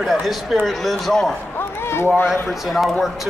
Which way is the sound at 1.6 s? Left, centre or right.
Left.